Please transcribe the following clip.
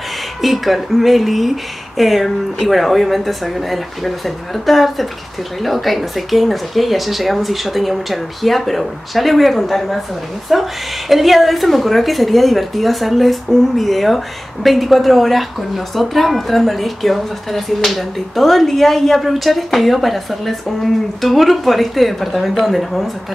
Y con Meli. Y bueno, obviamente soy una de las primeras en levantarse porque estoy re loca y no sé qué y no sé qué. Y ayer llegamos y yo tenía mucha energía, pero bueno, ya les voy a contar más sobre eso. El día de hoy se me ocurrió que sería divertido hacerles un video 24 horas con nosotras, mostrándoles qué vamos a estar haciendo durante todo el día y aprovechar este video para hacerles un tour por este departamento donde nos vamos a estar